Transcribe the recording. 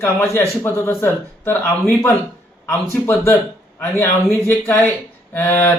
कामाची अशी पद्धत असेल तर आम्ही पण आमची पद्धत आणि आम्ही जे काय.